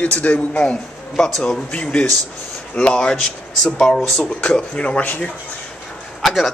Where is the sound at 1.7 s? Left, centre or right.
Left.